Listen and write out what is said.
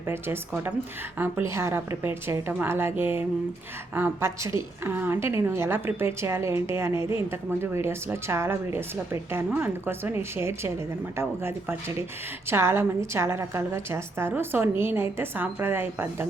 Prepare చేసుకోవటం, పులిహార prepare చేయటం, అలాగే పచ్చడి అంటే నేను ఎలా ప్రిపేర్ చేయాలి ఏంటి అనేది ఇంతకుముందు వీడియోస్లో చాలా వీడియోస్లో పెట్టాను. అందుకోసం నేను షేర్ చేయలేదనమాట. ఉగాది పచ్చడి చాలామంది చాలా రకాలుగా చేస్తారు. సో నేనైతే సాంప్రదాయబద్ధంగా.